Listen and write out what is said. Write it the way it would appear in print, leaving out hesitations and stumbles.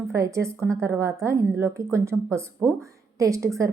Fry చేసుకున్న తర్వాత ఇందులోకి కొంచెం పసుపు, టేస్ట్కి.